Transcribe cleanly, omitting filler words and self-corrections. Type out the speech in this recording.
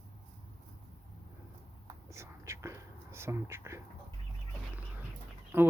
Самчик, самчик.